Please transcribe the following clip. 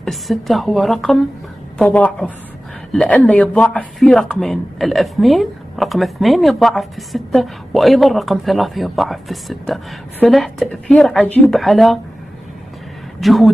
الستة هو رقم تضاعف، لأنه يتضاعف في رقمين، الاثنين، رقم 2 يتضاعف في الستة، وأيضا رقم 3 يتضاعف في الستة، فله تأثير عجيب على جهود.